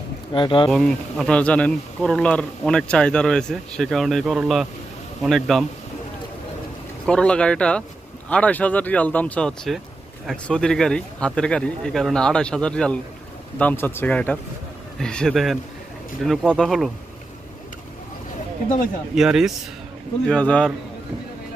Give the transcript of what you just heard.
গাড়িটা। এবং আপনারা জানেন করলার অনেক চাহিদা রয়েছে, সে কারণে করলা অনেক দাম। করলা গাড়িটা 2500 রিয়াল দাম চাচ্ছে, এক সৌদির গাড়ি, হাতের গাড়ি, এই কারণে 2500 রিয়াল দাম চাচ্ছে গাড়িটার। এসে দেখেন এটা নিয়ে কত হলো। ইয়ারিস 2000।